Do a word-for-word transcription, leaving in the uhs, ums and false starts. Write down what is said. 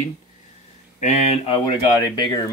And I would have got a bigger